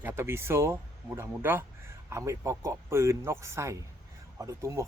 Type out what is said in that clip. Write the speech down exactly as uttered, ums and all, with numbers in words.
Kata biso mudah-mudah ambil pokok penok sai. Ada tumbuh.